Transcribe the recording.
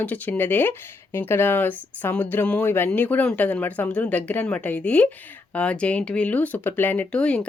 కొంచెం చిన్నదే. ఇంకా సముద్రము ఇవన్నీ కూడా ఉంటదన్నమాట. సముద్రం దగ్గర అనమాట ఇది. Giant wheel, super planet ఇంకా.